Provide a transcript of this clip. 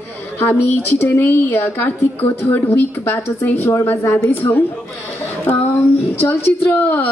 हामी छिटै नै कार्तिकको थर्ड विकबाट चाहिँ फ्लोरमा जाँदैछौँ। चलचित्र।